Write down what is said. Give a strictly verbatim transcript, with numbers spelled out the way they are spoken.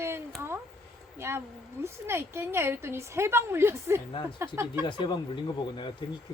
어? 야, 물 수나 있겠냐 이랬더니 세 방 물렸어요. 아니, 난 솔직히 네가 세 방 물린 거 보고 내가 댕기.